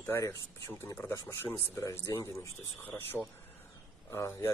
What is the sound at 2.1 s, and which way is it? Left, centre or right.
Speech, left.